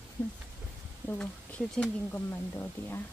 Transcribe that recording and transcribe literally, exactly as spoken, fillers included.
요거 길 챙긴 것만도 어디야.